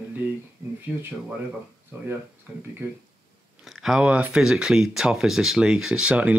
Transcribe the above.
The league in the future, whatever. So yeah, it's going to be good. How physically tough is this league? 'Cause it certainly